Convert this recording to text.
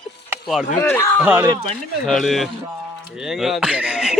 వాడు వాడు వాడు. ఏం కాదు.